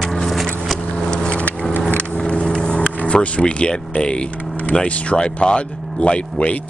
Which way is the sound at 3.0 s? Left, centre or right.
Left.